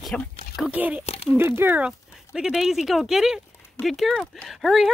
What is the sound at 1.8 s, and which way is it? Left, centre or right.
Speech, centre.